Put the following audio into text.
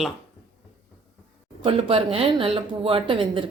கொள்ளு பாருங்கள், நல்ல பூவாட்டம் வெந்திருக்கு.